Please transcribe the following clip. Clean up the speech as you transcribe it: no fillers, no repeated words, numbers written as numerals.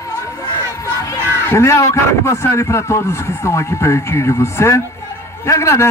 Eliel, eu quero que você olhe para todos que estão aqui pertinho de você e agradeça.